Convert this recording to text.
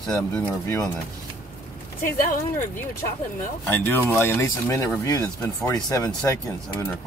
Said I'm doing a review on this. It takes that long to review chocolate milk? I do them like at least a minute review. It's been 47 seconds. I've been recording.